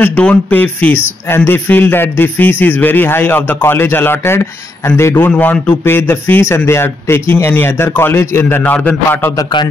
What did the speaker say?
Don't pay fees and they feel that the fees is very high of the college allotted and they don't want to pay the fees and they are taking any other college in the northern part of the country.